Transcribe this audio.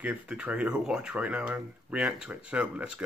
give the trailer a watch right now and react to it. So let's go.